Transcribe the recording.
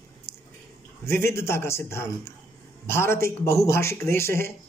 विविधता का सिद्धांत। भारत एक बहुभाषिक देश है।